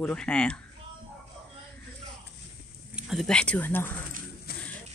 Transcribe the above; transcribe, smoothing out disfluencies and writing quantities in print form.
نقولوا حنايا. ذبحتو هنا.